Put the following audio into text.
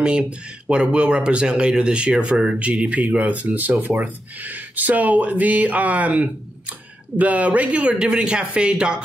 What it will represent later this year for GDP growth and so forth. So the regular dividendcafe.com